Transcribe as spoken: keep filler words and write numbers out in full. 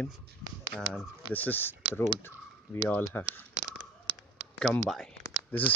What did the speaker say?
And this is the road we all have come by. This is.